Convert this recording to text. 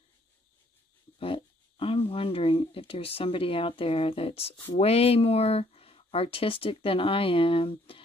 But I'm wondering if there's somebody out there that's way more artistic than I am.